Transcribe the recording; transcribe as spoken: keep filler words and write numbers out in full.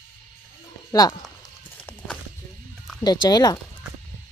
Là để chế là.